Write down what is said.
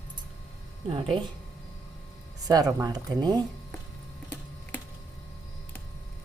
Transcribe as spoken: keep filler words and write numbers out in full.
ನೋಡಿ, ಸರ್ವ್ ಮಾಡ್ತೀನಿ.